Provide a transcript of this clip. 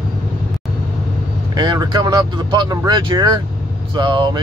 And we're coming up to the Putnam Bridge here, so